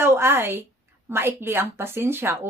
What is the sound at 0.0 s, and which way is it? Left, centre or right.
A woman's voice, right.